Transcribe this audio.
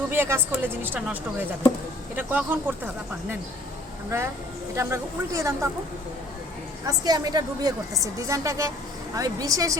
ডুবিয়ে কাজ করলে জিনিসটা নষ্ট হয়ে যাবে। এটা কখন করতে হবে আপা নেন, আমরা উল্টিয়ে দেন তো আপু। আজকে আমি এটা ডুবিয়ে করতেছি ডিজাইনটাকে, আমি বিশেষ।